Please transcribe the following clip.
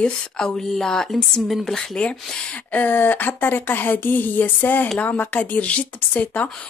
أو المسمن بالخليع. هاد الطريقة هذه هي سهلة، مقادير جد بسيطة.